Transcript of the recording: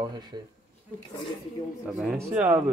O recheio. Tá bem recheado.